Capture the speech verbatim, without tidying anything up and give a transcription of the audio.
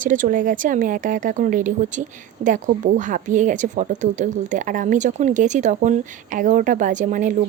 ছেড়ে চলে গেছে, আমি একা একা এখন রেডি হচ্ছি। দেখো বউ হাঁপিয়ে গেছে ফটো তুলতে তুলতে। আর আমি যখন গেছি তখন এগারোটা বাজে, মানে লোক।